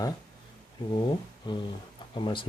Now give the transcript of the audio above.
그리고 아까 말씀.